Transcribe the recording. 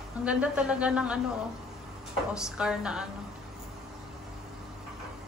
Ang ganda talaga ng ano, oh, Oscar na ano.